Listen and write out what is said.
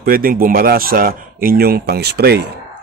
Pwedeng bumara sa inyong pang-spray.